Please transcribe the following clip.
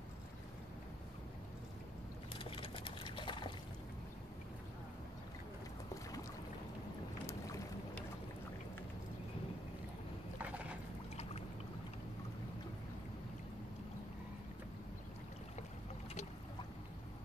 (no speech)